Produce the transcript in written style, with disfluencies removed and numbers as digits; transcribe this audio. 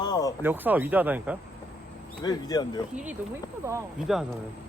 역사가 위대하다니까요? 왜 위대한데요? 길이 너무 이쁘다. 위대하잖아요.